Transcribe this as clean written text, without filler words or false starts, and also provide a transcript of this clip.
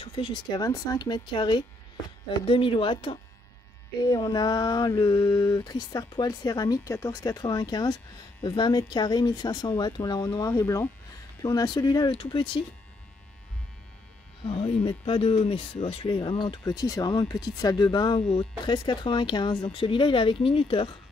Chauffer jusqu'à 25 mètres carrés, 2000 watts. Et on a le Tristar poêle céramique 14,95, 20 mètres carrés, 1500 watts. On l'a en noir et blanc. Puis on a celui-là, le tout petit. Oh, ils mettent pas de... Mais celui-là est vraiment tout petit. C'est vraiment une petite salle de bain ou au 13,95. Donc celui-là, il est avec minuteur.